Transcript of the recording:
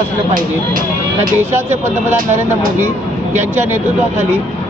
असलं पाहिजे. त्या देशाचे पंतप्रधान नरेंद्र मोदी यांच्या नेतृत्वाखाली.